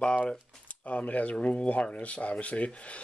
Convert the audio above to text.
About it. It has a removable harness, obviously.